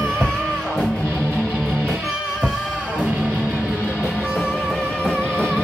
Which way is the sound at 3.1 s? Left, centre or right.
Right.